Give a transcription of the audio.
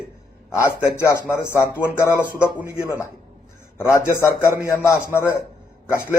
आज त्यांचे असणारे सांत्वन करायला सुद्धा कुणी गेलं नाही. राज्य सरकारने यांना असणारे कसल्या